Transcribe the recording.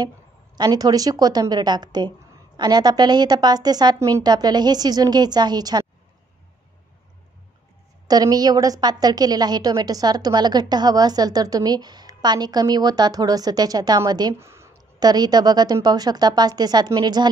आणि थोडीशी कोथिंबीर टाकते. आणि आता आपल्याला हे तर 5 ते 7 मिनटं आपल्याला हे शिजून घ्यायचं आहे छान. तर मी एवढंच पातळ केलेलं आहे टोमॅटो सार. तुम्हाला घट्ट हवं असेल तर तुम्ही पाणी कमी ओता थोडंसं त्यामध्ये. तर इथं बघा, तुम्ही पाहू शकता 5 ते 7 मिनिट झाले.